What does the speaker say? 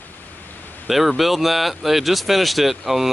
They were building that. They had just finished it on